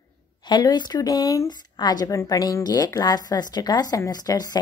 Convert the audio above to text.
Hello students, आज अपन पढ़ेंगे class first का सेमेस्टर।